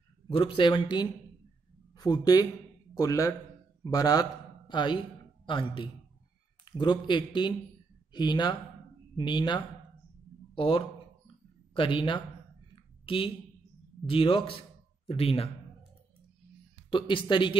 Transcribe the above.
Group 17 फूटे कुल्लड़ बारात आई aunty. Group 18 हीना नीना और करीना की जीरोक्स रीना। तो इस तरीके।